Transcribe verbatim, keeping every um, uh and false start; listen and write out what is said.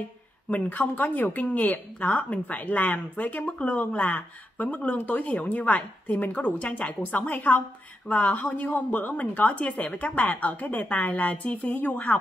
mình không có nhiều kinh nghiệm đó, mình phải làm với cái mức lương là với mức lương tối thiểu như vậy thì mình có đủ trang trải cuộc sống hay không? Và như hôm bữa mình có chia sẻ với các bạn ở cái đề tài là chi phí du học.